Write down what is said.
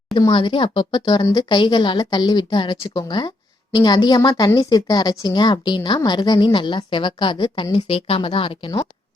இது மாதிரி அப்பப்போ திறந்து கைகளால் தள்ளி விட்டு அரைச்சிக்கோங்க. நீங்கள் அதிகமாக தண்ணி சேர்த்து அரைச்சிங்க அப்படின்னா மருதாணி நல்லா செவக்காது. தண்ணி சேர்க்காம தான் அரைக்கணும்.